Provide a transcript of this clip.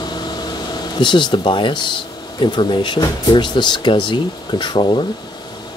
This is the BIOS information. Here's the SCSI controller.